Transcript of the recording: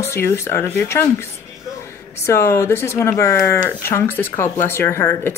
Use out of your chunks. So this is one of our chunks. It's called Bless Your Heart. It's